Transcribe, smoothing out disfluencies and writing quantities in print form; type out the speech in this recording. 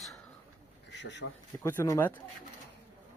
Що? Яку ціну мед?